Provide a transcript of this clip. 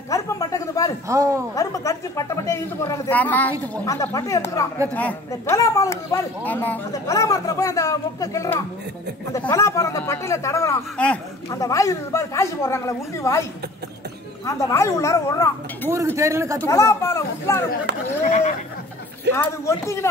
கருப்பம் பட்டக்குது பாரு, கரும்பு கடிச்சு பட்டை பட்டையா இழுத்து போடுறாங்க தெரியுமா? அந்த பட்டை எடுத்துக்கிறான். இந்த பெலா பால் இருக்குது பாரு, அந்த பெலா மரத்துல போய் அந்த மொக்க கிள்றான். அந்த பெலா பால் அந்த பட்டையில தடவுறான். அந்த வாய் இருக்குது பாரு, காசு போடுறாங்களே உண்டி வாய், அந்த வாய் உள்ளார விடுறான். ஊருக்கு தெரியலன்னு கத்து பெலா பாலை உள்ளார விட்டு அது ஒட்டிக்கிட்டு.